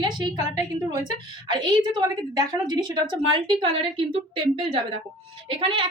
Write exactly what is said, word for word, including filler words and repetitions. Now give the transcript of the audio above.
সেই কালারটাই কিন্তু রয়েছে। আর এই যে তোমাদেরকে দেখানোর জিনিস, সেটা হচ্ছে মাল্টি কালারের কিন্তু টেম্পল যাবে। দেখো, এখানে।